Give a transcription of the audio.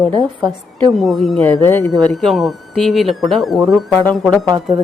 First மூவிங்க இது. இது வரைக்கும் அவங்க டிவியில் கூட ஒரு படம் கூட பார்த்தது.